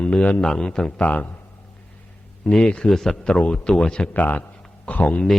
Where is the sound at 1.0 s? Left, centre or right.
Left.